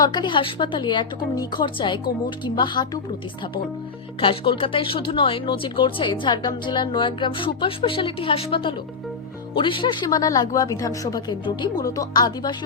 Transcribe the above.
সরকারি হাসপাতালে একরকম নিখরচায় কোমর কিংবা হাঁটু প্রতিস্থাপন। খাস কলকাতায় শুধু নয়, নজির গড়ছে ঝাড়গ্রাম জেলার নয়াগ্রাম সুপার স্পেশালিটি হাসপাতালও। উড়িষ্যার সীমানা লাগোয়া বিধানসভা কেন্দ্রটি মূলত আদিবাসী।